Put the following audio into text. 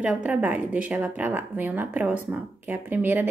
Já o trabalho, deixa ela pra lá. Venho na próxima, ó, que é a primeira.